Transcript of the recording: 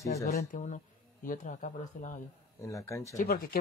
Al frente uno y otro acá por este lado yo. En la cancha. Sí, porque qué.